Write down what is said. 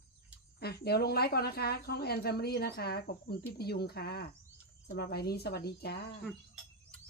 อ่ะเดี๋ยวลงไลฟ์ก่อนนะคะของแอนแฟมิลี่นะคะ ขอบคุณพี่พยุงค่ะ สำหรับไลฟ์นี้สวัสดีจ้า